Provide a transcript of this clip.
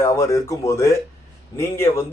அவர் இருக்கும்போது நீங்கள் வந்து.